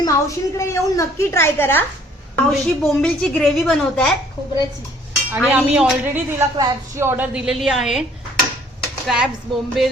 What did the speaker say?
मावशींकडे येऊन नक्की ट्राय करा. मावशी बोंबीलची ग्रेव्ही बनवतायत. खोबऱ्याची. आणि आम्ही ऑलरेडी तिला क्रॅब्सची ऑर्डर दिलेली आहे. क्रॅब्स, बोंबील.